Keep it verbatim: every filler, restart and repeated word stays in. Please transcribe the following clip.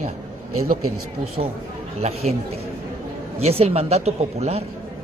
Es lo que dispuso la gente. Y es el mandato popular.